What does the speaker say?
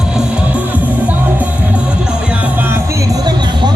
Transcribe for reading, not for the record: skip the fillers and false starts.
เรายาปาร์ตี้อยู่ตั้งหลังของ